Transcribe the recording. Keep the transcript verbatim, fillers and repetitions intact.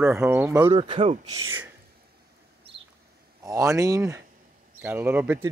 Motorhome, motor coach. Awning. Got a little bit to